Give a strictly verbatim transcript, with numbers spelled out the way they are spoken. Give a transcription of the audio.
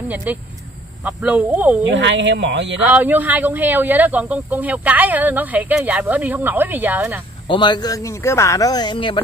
Em nhìn đi, mập lù ù như hai heo mọi vậy đó. Ờ, như hai con heo vậy đó. Còn con con heo cái nó thiệt cái vài bữa đi không nổi bây giờ nè. Ủa mà cái, cái bà đó em nghe bà.